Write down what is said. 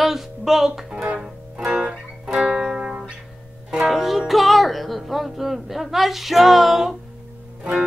Smoke. There's a car. Nice show.